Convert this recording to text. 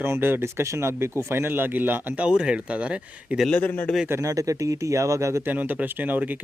Round discussion ಆಗಬೇಕು, final ಆಗಿಲ್ಲ ಅಂತ ಅವ್ರು ಹೇಳ್ತಾ ಇದ್ದಾರೆ. ಇದೆಲ್ಲದರ ನಡುವೆ ಕರ್ನಾಟಕ TET ಯಾವಾಗ ಆಗುತ್ತೆ ಅನ್ನುವಂಥ ಪ್ರಶ್ನೆಯನ್ನು ಅವರಿಗೆ.